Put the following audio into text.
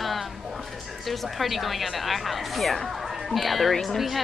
There's a party going on at our house. Yeah. Gathering. We